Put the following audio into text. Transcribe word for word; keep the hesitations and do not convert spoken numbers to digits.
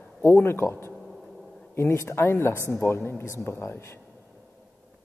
Ohne Gott. Ihn nicht einlassen wollen in diesem Bereich.